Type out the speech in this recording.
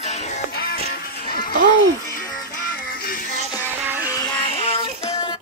Oh!